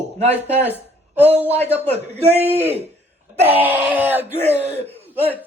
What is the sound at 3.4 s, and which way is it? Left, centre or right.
Speech, right.